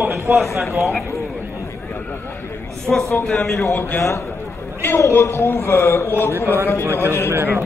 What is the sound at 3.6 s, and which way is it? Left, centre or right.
Speech, left.